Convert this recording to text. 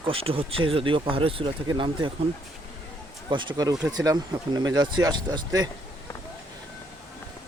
কষ্ট হচ্ছে যদিও পাহাড়ের চূড়া থেকে নামতে এখন কষ্ট করে উঠেছিলাম, এখন নেমে যাচ্ছি আস্তে আস্তে।